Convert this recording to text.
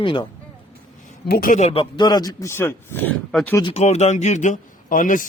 Mina? Bu kadar bak, daracık bir şey. Ya çocuk oradan girdi. Annesi.